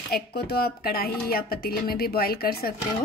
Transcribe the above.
Egg को तो आप कढ़ाई या पतीले में भी बॉईल कर सकते हो।